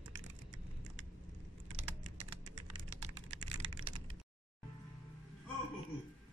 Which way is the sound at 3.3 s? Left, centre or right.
Centre.